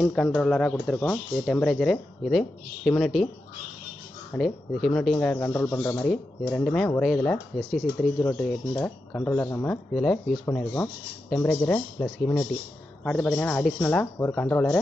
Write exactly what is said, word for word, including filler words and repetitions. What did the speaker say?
கண்ட்ரோலராக கொடுத்துருக்கோம். இது டெம்பரேச்சரு, இது ஹியூமிடிட்டி, அண்டு இது ஹியூமிடிட்டியும் கண்ட்ரோல் பண்ணுற மாதிரி. இது ரெண்டுமே ஒரே இதில் STC three zero two எயிட்ன்ற controller நம்ம இதில் யூஸ் பண்ணியிருக்கோம். Temperature plus humidity. அடுத்து பார்த்திங்கன்னா அடிஷ்னலாக ஒரு கண்ட்ரோலரு.